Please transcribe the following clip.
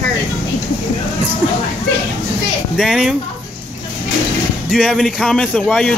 Daniel, do you have any comments on why you're